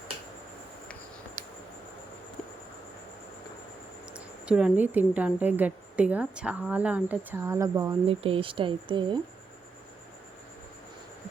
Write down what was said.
చూడండి, తింటా అంటే గట్టిగా చాలా అంటే చాలా బాగుంది టేస్ట్ అయితే.